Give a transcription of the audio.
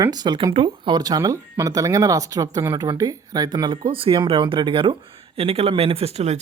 Friends, welcome to our channel. మన తెలంగాణ రాష్ట్ర వ్యాప్తంగా ఉన్నటువంటి రైతన్నలకు సీఎం రేవంత్ రెడ్డి గారు ఎన్నికల మేనిఫెస్టోలో.